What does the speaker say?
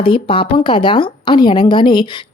అది పాపం కాదా అని అనగానే.